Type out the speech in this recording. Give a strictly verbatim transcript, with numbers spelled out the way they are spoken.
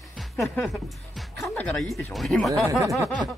噛んだからいいでしょ今。